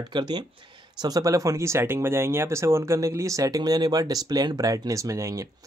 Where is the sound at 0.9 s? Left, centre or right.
Right.